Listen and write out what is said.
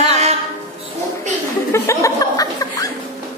Kuping.